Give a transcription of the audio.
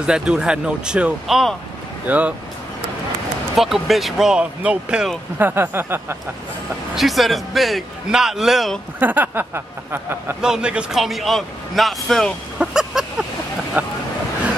That dude had no chill. Yup. Fuck a bitch raw, no pill. She said it's big, not lil. Little niggas call me Unc, not Phil.